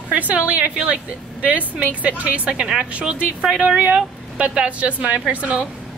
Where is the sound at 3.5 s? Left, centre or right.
Centre.